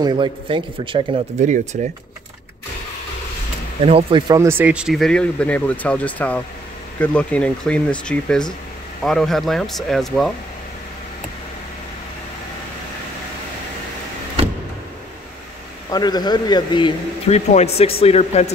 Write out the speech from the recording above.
I'd like to thank you for checking out the video today. And hopefully from this HD video, you've been able to tell just how good looking and clean this Jeep is. Auto headlamps as well. Under the hood, we have the 3.6 liter Penta.